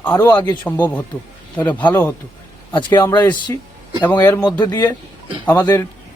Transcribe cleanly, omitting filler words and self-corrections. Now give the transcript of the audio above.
আরও আগে সম্ভব হতো তাহলে ভালো হতো। আজকে আমরা এসেছি এবং এর মধ্যে দিয়ে আমাদের।